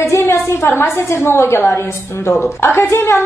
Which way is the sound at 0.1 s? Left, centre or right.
Left.